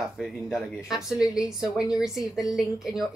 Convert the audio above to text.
in delegation. Absolutely. So when you receive the link in your